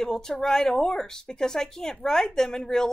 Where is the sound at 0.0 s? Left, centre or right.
Centre.